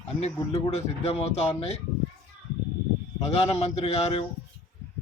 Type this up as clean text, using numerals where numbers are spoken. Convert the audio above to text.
అన్ని గుళ్ళు కూడా సిద్ధమవుతా ఉన్నాయి. ప్రధానమంత్రి గారు.